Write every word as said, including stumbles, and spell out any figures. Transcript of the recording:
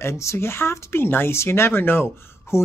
And so you have to be nice. You never know who